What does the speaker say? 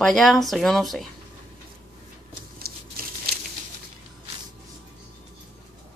Para allá, so yo no sé.